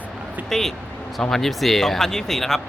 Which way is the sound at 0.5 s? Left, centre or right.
Centre.